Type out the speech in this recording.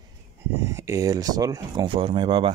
El sol, conforme va.